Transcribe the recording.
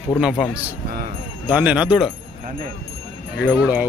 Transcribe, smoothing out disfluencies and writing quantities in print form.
పూర్ణ forms దాన్నేనా దూడ? ఈడ కూడా.